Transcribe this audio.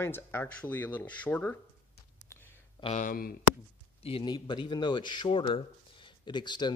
Mine's actually a little shorter. But even though it's shorter, it extends.